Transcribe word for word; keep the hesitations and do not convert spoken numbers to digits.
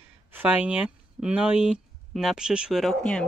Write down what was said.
Fajnie. No i na przyszły rok, nie wiem,